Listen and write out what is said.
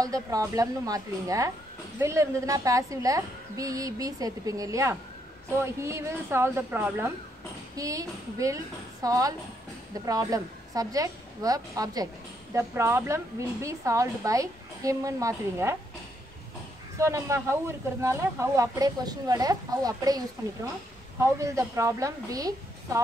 The ப்ராப்ளம்னு மாற்றுவீங்க. Will இருந்ததுன்னா பேசிவ்ல BE B சேர்த்துப்பீங்க இல்லையா? So he will solve the problem. He will solve the problem. Subject, verb, object. The problem will be solved by ஹிம்னு மாற்றுவீங்க. So நம்ம how இருக்கிறதுனால how அப்படியே, question வேர்டை how அப்படியே use பண்ணிக்கிறோம். How will the problem be